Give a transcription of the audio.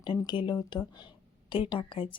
वाटण केलं होतं ते टाकायचं.